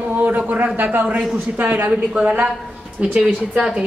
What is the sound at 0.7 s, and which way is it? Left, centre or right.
A man's voice, right.